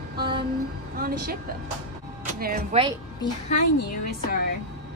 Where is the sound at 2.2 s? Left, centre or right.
Right.